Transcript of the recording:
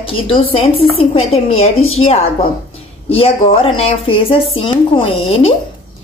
Aqui 250 ml de água. E agora, né, eu fiz assim com ele.